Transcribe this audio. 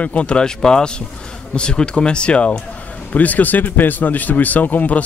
Encontrar espaço no circuito comercial. Por isso que eu sempre penso na distribuição como um processo.